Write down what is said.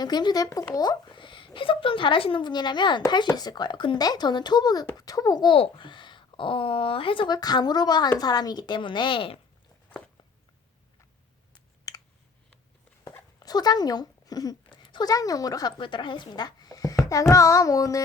그림체도 예쁘고 해석 좀 잘하시는 분이라면 할 수 있을 거예요. 근데 저는 초보고 해석을 감으로만 하는 사람이기 때문에 소장용으로 갖고 있도록 하겠습니다. 자, 그럼 오늘.